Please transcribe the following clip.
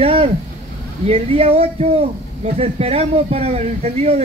Y el día 8 los esperamos para el encendido de